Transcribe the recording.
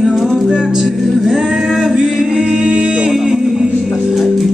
Back to heavy.